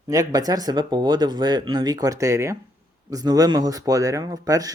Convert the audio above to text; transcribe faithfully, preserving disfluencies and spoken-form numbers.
Як Бацяр себе поводив в новій квартирі з новими господарями в перший.